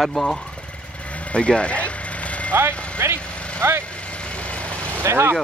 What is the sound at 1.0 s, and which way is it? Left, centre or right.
Vehicle, left.